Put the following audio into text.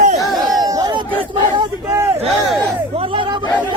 బోలో కృష్ణ మహారాజుకి.